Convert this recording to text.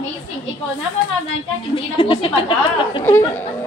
Amazing. Ikaw na mamamlantsa, hindi na po si Madam.